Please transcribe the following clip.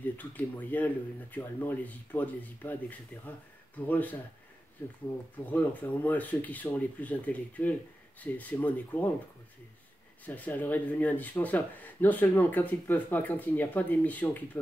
Tous les moyens, naturellement, les iPods, les iPads, etc. Pour eux, pour eux, enfin au moins ceux qui sont les plus intellectuels, c'est monnaie courante, quoi. Ça leur est devenu indispensable. Non seulement quand ils ne peuvent pas, quand il n'y a pas d'émission qui peuvent